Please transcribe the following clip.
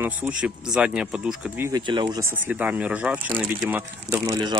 В данном случае задняя подушка двигателя уже со следами ржавчины, видимо, давно лежала.